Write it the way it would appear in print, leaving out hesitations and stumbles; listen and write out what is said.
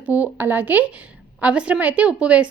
అలాగే అవసరమైతే ఉప్పు.